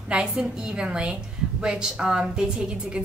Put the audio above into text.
nice and evenly, which they take into